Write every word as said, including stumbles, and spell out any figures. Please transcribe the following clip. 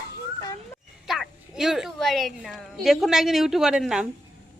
ইউটিউবারের নাম। যে কোনো একজন ইউটিউবারের নাম।